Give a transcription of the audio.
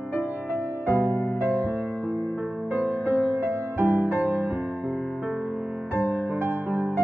(no speech)